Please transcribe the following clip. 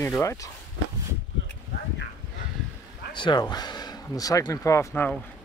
Right? So, on the cycling path now.